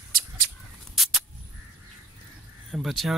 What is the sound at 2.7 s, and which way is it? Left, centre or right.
Speech, centre.